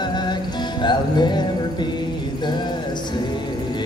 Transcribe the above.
I'll never be the same.